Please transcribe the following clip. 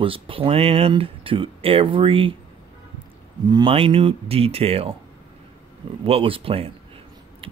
Was planned to every minute detail. What was planned?